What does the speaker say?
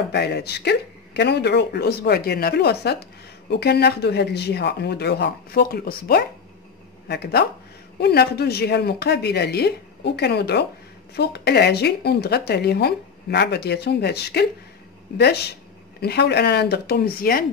على هذا الشكل. كنوضعوا الاصبع ديالنا في الوسط وكناخذوا هاد الجهة نوضعوها فوق الاصبع هكذا، وناخذوا الجهة المقابلة ليه وكنوضعوا فوق العجين ونضغط عليهم مع بعضياتهم بهذا الشكل باش نحاول اننا نضغطوا مزيان.